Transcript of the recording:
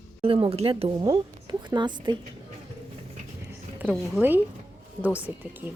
Килимок для дому пухнастий, круглий, досить такий.